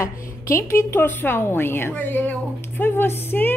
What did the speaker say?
Quem pintou sua unha? Foi eu. Foi você?